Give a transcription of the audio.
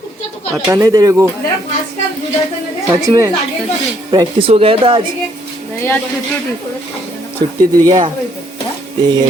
पता नहीं तेरे को? सच में प्रैक्टिस हो गया था आज? नहीं, आज छुट्टी थी। छुट्टी थी क्या? ठीक है।